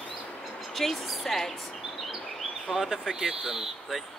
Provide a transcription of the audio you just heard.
Jesus said, Father, forgive them, they